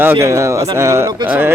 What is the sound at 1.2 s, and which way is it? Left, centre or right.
Speech, right.